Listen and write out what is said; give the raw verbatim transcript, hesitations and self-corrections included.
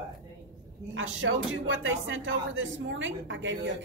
I showed you what they sent over this morning. I gave you a